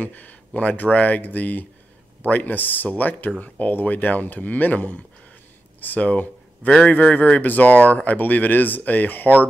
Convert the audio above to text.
When I drag the brightness selector all the way down to minimum. So very, very, very bizarre. I believe it is a hard.